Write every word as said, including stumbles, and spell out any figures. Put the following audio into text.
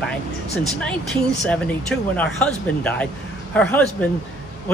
Bank since nineteen seventy-two when her husband died. Her husband